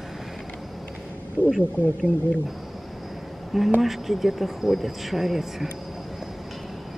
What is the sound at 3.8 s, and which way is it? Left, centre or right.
Speech, centre.